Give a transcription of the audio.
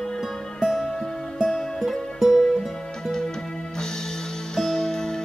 (no speech)